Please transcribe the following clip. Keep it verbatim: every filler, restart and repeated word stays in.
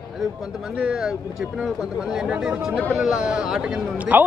అది కొంతమంది ఇప్పుడు చెప్పిన కొంతమంది ఏంటంటే ఇది చిన్నపిల్లల ఆట కింద ఉంది. అవును.